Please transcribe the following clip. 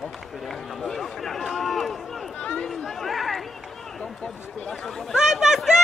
Então pode esperar que agora. Vai, Pascal!